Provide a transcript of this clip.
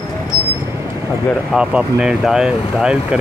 अगर आप अपने डायल करें।